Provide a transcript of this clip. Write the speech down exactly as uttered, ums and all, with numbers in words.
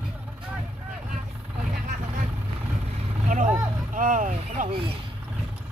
Ano, ah, ano.